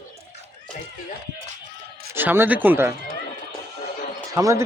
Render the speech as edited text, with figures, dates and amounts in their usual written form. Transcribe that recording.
সামনের দিক কোনটা? সামনের দিক।